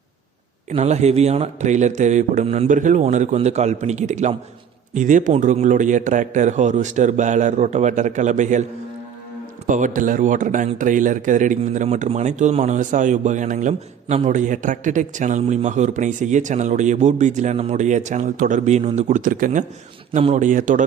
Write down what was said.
நல்ல ஹெவியான ட்ரெய்லர் தேவைப்படும் நண்பர்கள் ஓனருக்கு வந்து கால் பண்ணி கேட்டுக்கலாம். இதே போன்று உங்களுடைய tractor, harvester, baler, rotavator, கலப்பைகள், power tiller, water tank, trailer, கதிரடி மிந்திரம் மற்றும் அனைத்து விதமான விவசாய உபகரணங்களும் நம்மளுடைய Tractor Tech channel மூலியமாக விற்பனை செய்ய சேனலுடைய போர்ட் பேஜில் நம்மளுடைய சேனல் தொடர்பு எண் வந்து கொடுத்துருக்கேங்க. நம்மளுடைய தொடர்.